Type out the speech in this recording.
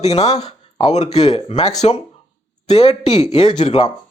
பார்த்தீங்கன்னா அவருக்கு maximum 30 age இருக்கலாம்.